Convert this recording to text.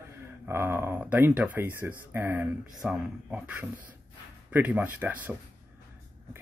The interfaces and some options. Pretty much that's all.